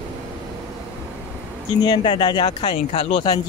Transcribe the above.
今天带大家看一看洛杉矶。